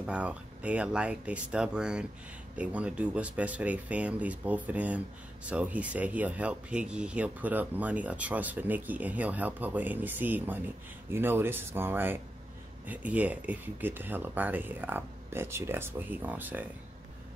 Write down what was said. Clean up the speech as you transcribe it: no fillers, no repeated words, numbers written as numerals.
About they alike, they stubborn, they want to do what's best for their families, both of them. So he said he'll help Piggy, he'll put up money, a trust for Nikki, and he'll help her with any seed money. You know where this is going, right? Yeah, if you get the hell up out of here, I bet you that's what he gonna say.